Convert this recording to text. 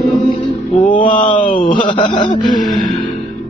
Wow.